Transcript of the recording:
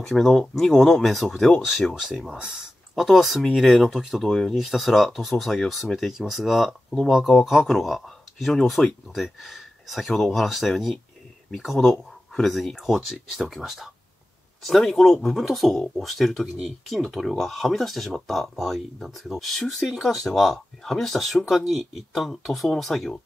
きめの2号の面相筆を使用しています。あとは墨入れの時と同様にひたすら塗装作業を進めていきますが、このマーカーは乾くのが非常に遅いので、先ほどお話したように3日ほど触れずに放置しておきました。ちなみにこの部分塗装をしている時に金の塗料がはみ出してしまった場合なんですけど、修正に関してははみ出した瞬間に一旦塗装の作業を